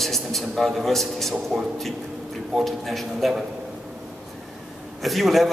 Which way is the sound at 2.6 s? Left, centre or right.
Centre.